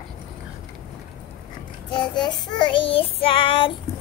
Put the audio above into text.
姐姐是医生。